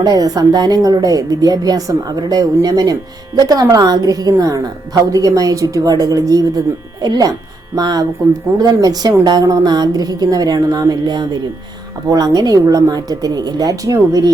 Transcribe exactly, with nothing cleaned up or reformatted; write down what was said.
നമ്മുടെ സന്താനങ്ങളുടെ വിദ്യാഭ്യാസം, അവരുടെ ഉന്നമനം, ഇതൊക്കെ നമ്മൾ ആഗ്രഹിക്കുന്നതാണ്. ഭൗതികമായ ചുറ്റുപാടുകൾ, ജീവിതം എല്ലാം കൂടുതൽ മെച്ചമുണ്ടാകണമെന്ന് ആഗ്രഹിക്കുന്നവരാണ് നാം എല്ലാവരും. അപ്പോൾ അങ്ങനെയുള്ള മാറ്റത്തിന് എല്ലാറ്റിനും ഉപരി.